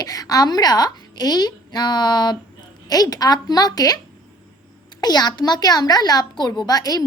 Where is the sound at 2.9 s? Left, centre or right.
Left.